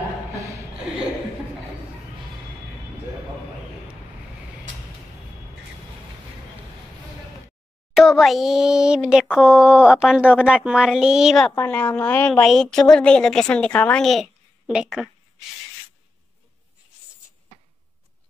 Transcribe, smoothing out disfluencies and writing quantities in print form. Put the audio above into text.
तो भाई देखो, अपन धोक धाक मार ली, अपन हम भाई चुगरदे की लोकेशन दिखावांगे। देखो।